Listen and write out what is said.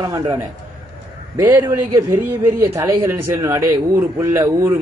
பண்றானே. பேருவளைக்கு பெரிய பெரிய தலைகள் என்ன செய்யணும், அடே ஊரு புள்ள ஊரு.